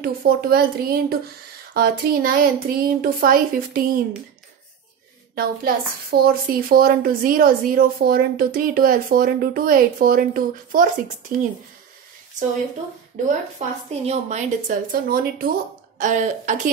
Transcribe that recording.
Into 4, 12, 3 into 3, 9, 3 into 5, 15. Now plus 4c, 4 into 0, 0, 4 into 3, 12, 4 into 2, 8, 4 into 4, 16. So you have to do it fast in your mind itself. So no need to again.